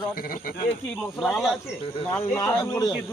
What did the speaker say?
এ কি মশলা আছে? না, পড়ে যাবে।